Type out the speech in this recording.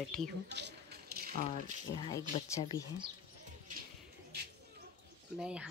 बैठी हूँ और यहाँ एक बच्चा भी है। मैं यहाँ।